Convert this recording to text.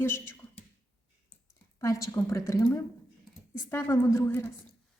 Фішечку. Пальчиком притримуємо і ставимо другий раз.